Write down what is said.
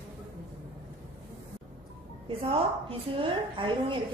그래서 빗을 아이롱에 이렇게.